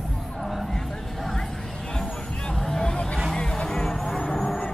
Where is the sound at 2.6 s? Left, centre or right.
Centre.